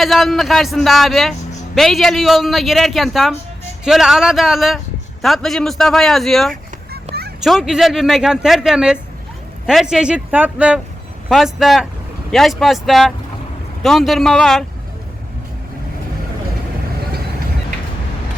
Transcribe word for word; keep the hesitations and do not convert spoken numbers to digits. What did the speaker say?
Mezarlığının karşısında abi. Beyceli yoluna girerken tam şöyle Aladağlı Tatlıcı Mustafa yazıyor. Çok güzel bir mekan, tertemiz. Her çeşit tatlı, pasta, yaş pasta, dondurma var.